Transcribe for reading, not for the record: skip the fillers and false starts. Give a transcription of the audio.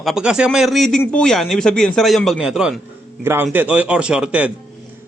Kapag kasi may reading po yan, ibig sabihin, sira yung magnetron. Grounded or shorted.